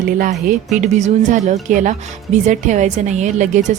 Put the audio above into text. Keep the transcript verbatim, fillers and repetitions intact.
झालेलं आहे. पीठ भिजवून झालं की याला भिजत ठेवायचं नाही आहे, लगेचच.